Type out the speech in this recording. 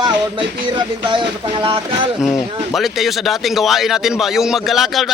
May pira din tayo sa pangalakal. Oh, balik tayo sa dating gawain natin ba? Yung magkalakal.